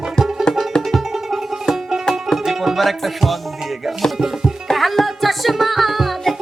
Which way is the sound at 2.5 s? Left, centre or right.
Centre.